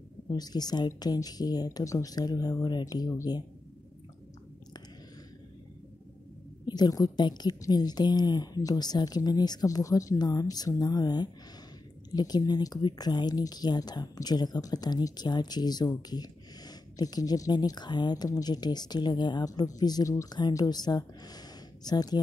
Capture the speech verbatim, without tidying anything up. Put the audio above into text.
और उसकी side change की है तो डोसा जो है वो रेडी हो गया। इधर कोई पैकेट मिलते हैं डोसा के, मैंने इसका बहुत नाम सुना हुआ है लेकिन मैंने कभी ट्राई नहीं किया था। मुझे लगा पता नहीं क्या चीज़ होगी, लेकिन जब मैंने खाया तो मुझे टेस्टी लगा। आप लोग भी ज़रूर खाएं डोसा। साथ ही।